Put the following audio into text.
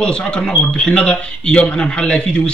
Wada socon karno warbixinada iyo macnaha maxaa lahay video.